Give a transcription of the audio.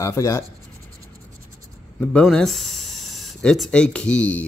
I forgot. The bonus, it's a key.